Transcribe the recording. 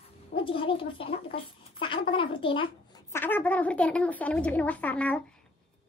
Wejiga habeenkii ma fiicno because saacado badanaa hurdeynaa, saacadaha badanaa hurdeena dhan ma fiicno wejiga inuu wax saarnaado.